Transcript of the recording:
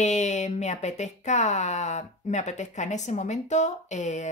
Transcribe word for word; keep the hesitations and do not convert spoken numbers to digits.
Me apetezca, me apetezca en ese momento eh,